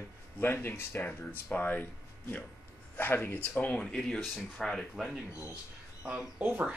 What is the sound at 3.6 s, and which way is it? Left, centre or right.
Speech, centre.